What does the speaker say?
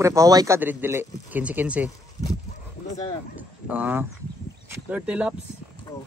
Pre, pahuway ka diri dili. 15 15. Ah. 30 laps.